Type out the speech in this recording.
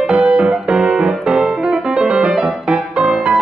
(no speech)